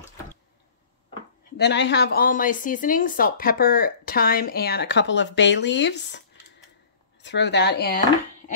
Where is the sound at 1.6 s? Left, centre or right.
Left.